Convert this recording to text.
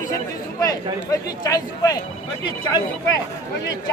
30 रुपये, 25, 40 रुपये, 25, 40 रुपये, 25.